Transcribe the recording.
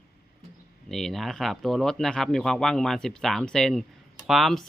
นี่นะครับตัวรถนะครับมีความกว้างประมาณ 13 เซนความ